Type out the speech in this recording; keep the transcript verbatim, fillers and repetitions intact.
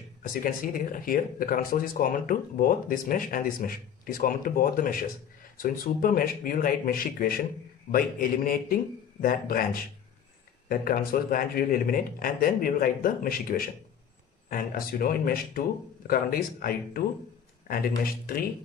As you can see here, here the current source is common to both this mesh and this mesh. It is common to both the meshes. So in super mesh, we will write mesh equation by eliminating that branch. That current source branch we will eliminate, and then we will write the mesh equation. And as you know, in mesh two, the current is I two, and in mesh three,